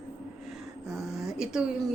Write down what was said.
Ito yung